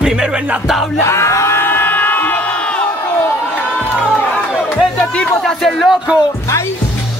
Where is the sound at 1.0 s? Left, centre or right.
Left.